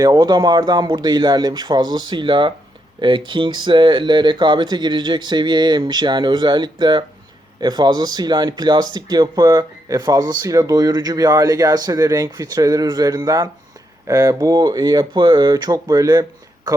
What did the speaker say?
Audemar'dan burada ilerlemiş fazlasıyla. Kings'le rekabete girecek seviyeye inmiş. Yani özellikle fazlasıyla hani plastik yapı fazlasıyla doyurucu bir hale gelse de renk filtreleri üzerinden bu yapı çok böyle.